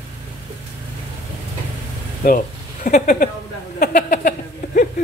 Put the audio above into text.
Tuh. Udah.